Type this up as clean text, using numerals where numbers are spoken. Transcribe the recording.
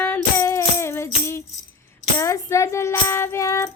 મહાદેવજી. પ્રસાદ લાવ્યા.